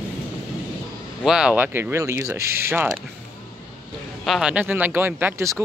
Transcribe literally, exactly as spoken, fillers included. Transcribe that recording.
Wow, I could really use a shot. Ah, nothing like going back to school.